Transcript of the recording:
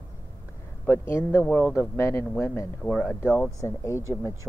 But in the world of men and women who are adults and age of maturity,